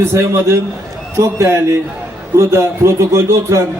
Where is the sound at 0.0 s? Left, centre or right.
Right.